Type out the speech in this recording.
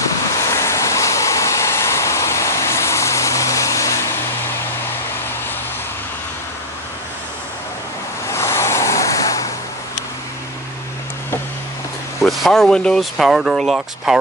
With power windows, power door locks, power